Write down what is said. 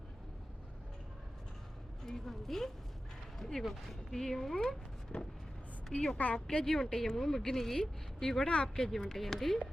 ఇదిగోండి, ఇగో ఇవేమో ఇవి ఒక హాఫ్ కేజీ ఉంటాయేమో ముగ్గినవి, ఇవి కూడా హాఫ్ కేజీ ఉంటాయండి.